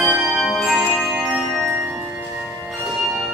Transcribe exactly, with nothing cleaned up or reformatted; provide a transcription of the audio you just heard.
(no speech)